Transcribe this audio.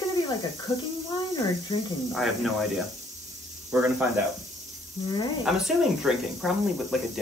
Gonna be like a cooking wine or a drinking wine? I have no idea. We're gonna find out. All right. I'm assuming drinking, probably with like a